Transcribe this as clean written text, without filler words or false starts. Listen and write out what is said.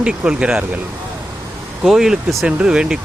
வேண்டிக் கொள்கிறார்கள். கோயிலுக்கு சென்று வேண்டிக்.